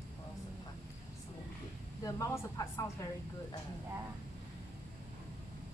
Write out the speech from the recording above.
Miles Apart sound good. The Miles Apart sounds very good. Yeah.